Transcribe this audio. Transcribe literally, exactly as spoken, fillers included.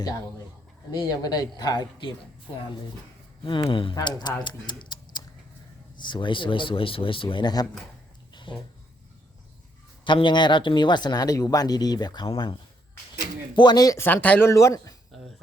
จังเลย อันนี้ยังไม่ได้ทาเก็บงานเลย อืม ช่างทาสี สวยสวยสวยสวยสวยนะครับ ทำยังไงเราจะมีวาสนาได้อยู่บ้านดีๆ แบบเขามั่งพวกนี้สารไทยล้วน เออ